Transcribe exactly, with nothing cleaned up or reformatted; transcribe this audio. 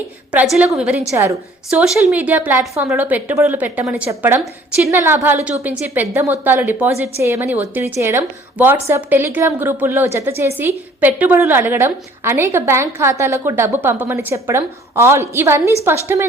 ప్రజలకు వివరించారు. Social media ప్లాట్ఫామ్లలో పెట్టుబడులు పెట్టమని చెప్పడం, చిన్న లాభాలు చూపించి పెద్ద మొత్తాలు డిపాజిట్ చేయమని ఒత్తిడి చేయడం, వాట్సాప్, టెలిగ్రామ్ గ్రూపుల్లో జత చేసి పెట్టుబడులు అడగడం, అనేక బ్యాంక్ ఖాతాలకు డబ్బు పంపమని చెప్పడం, ఆల్ ఇవన్నీ స్పష్టమైన.